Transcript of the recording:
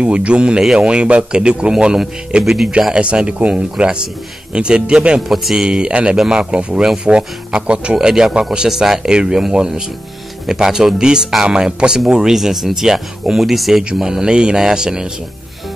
Wɔ dwom na ɛyɛ wɔn ba Kade kurom hɔnom ɛbɛdi dwa ɛsan de kɔ wɔn nkura ase. Nti ɛdeɛ bɛn pɔtee ɛna ɛbɛma akorɔmfo wɛmfoɔ akɔto ɛde akɔhyɛ saa area mu hɔnom so? Mepaakyɛw, these are my possible reasons nti a wɔn di saa adwuma no na yɛn nyinaa yɛahyɛ ne nso.